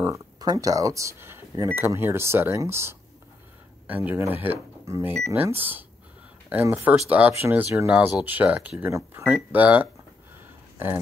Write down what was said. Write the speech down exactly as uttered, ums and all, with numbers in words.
Printouts, you're gonna come here to settings and you're gonna hit maintenance. And the first option is your nozzle check. You're gonna print that. And